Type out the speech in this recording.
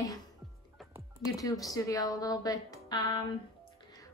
YouTube studio a little bit.